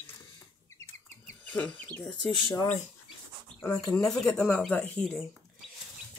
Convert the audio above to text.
They're too shy, and I can never get them out of that heating.